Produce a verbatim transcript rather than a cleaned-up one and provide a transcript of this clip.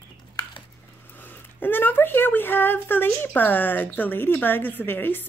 And then over here we have the ladybug. The ladybug is a very